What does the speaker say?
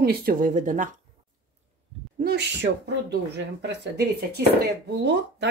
Повністю виведена. Ну що, продовжуємо процес. Дивіться, тісто як було, так.